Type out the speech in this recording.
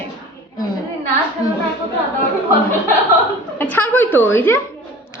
না ছাড়বই তো, এই যে।